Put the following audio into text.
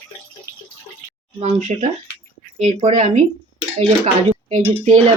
মাংসটা। এরপরে আমি এই যে কাজু, এই যে তেল।